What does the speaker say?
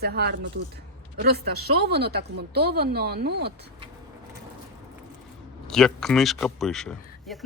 Це гарно тут розташовано, так вмонтовано. Ну от. Як книжка пише. Як.